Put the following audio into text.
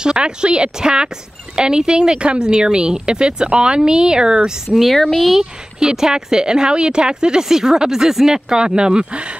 Actually attacks anything that comes near me. If it's on me or near me, he attacks it. And how he attacks it is he rubs his neck on them.